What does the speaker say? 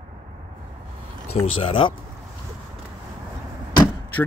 Close that up.